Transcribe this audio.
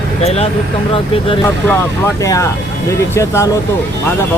कैलास उत्तमराव केदारे. Plot आहे हा. मी रिक्षा चालवतो. माझा भाऊ.